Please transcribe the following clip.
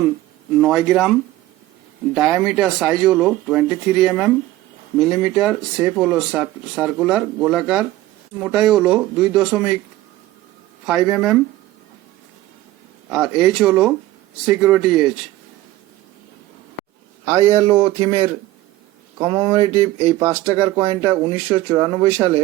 9 গ্রাম। Diameter size হলো 23 mm millimetre। Shape হলো circular, গোলাকার। মোটাই হলো 2.5 mm আর এজ হলো security age. ILO থিমের কমেমোরেটিভ এই 5 টাকার কয়েনটা 1994 সালে।